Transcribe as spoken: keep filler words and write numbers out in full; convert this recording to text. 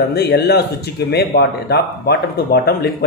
வந்து எல்லா சுவிட்சுக்குமே top bottom to bottom link.